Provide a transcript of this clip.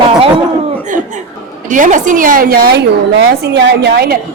ဒီထဲမှာ senior အများကြီးကိုနော် senior အများကြီးနဲ့။